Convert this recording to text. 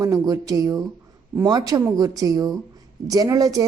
గూర్చియు మోక్షము గూర్చియు జనుల.